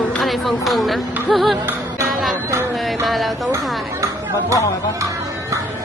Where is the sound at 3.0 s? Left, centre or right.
Centre.